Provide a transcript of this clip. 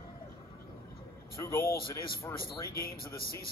2 goals in his first 3 games of the season.